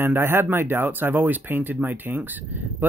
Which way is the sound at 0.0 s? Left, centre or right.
Right.